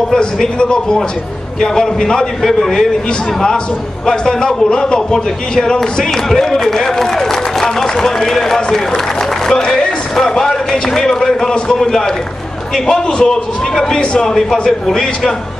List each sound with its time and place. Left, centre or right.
0.6 s a man's voice: left
14.2 s a man's voice: centre